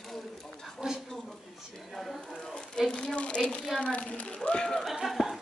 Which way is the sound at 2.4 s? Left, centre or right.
Left.